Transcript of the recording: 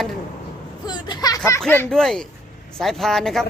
ขับเคลื่อนด้วยสายพานนะครับ